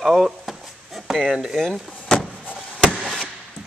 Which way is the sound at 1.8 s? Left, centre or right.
Centre.